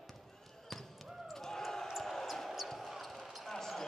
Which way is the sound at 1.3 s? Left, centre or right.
Centre.